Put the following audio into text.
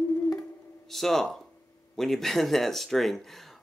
So, when you bend that string,